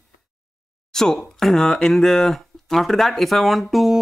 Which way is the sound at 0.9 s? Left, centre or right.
Centre.